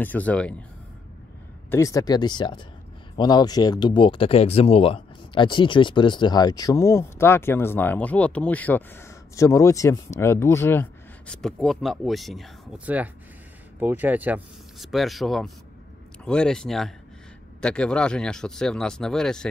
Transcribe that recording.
Зелені. 350. Вона взагалі як дубок, така як зимова. А ці щось перестигають. Чому? Так, я не знаю. Можливо, тому що в цьому році дуже спекотна осінь. Оце, виходить, з 1 вересня таке враження, що це в нас не вересень.